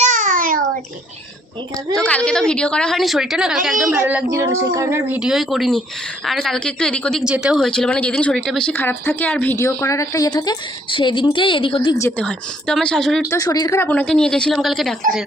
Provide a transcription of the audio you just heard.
তো কালকে তো ভিডিও করা হয়নি, শরীরটা না কালকে একদম ভালো লাগছিল না, সেই কারণে আর ভিডিওই করিনি। আর কালকে একটু এদিক ওদিক যেতেও হয়েছিল, মানে যেদিন শরীরটা বেশি খারাপ থাকে আর ভিডিও করার একটা ইয়ে থাকে সেদিনকেই এদিক ওদিক যেতে হয়। তো আমার শাশুড়ির তো শরীর খারাপ, ওনাকে নিয়ে গেছিলাম কালকে ডাক্তারের।